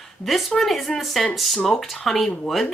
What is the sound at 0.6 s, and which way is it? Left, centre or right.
Speech, centre.